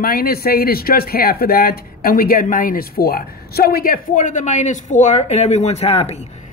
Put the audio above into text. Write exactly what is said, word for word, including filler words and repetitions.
Minus eight is just half of that, and we get minus four. So we get four to the minus four, and everyone's happy.